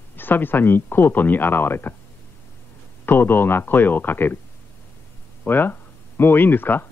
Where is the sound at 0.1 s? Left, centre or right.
Left.